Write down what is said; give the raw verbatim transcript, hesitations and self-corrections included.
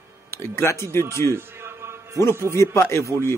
gratuit de Dieu, vous ne pouviez pas évoluer.